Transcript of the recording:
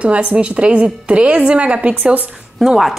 no S23 e 13 megapixels no A.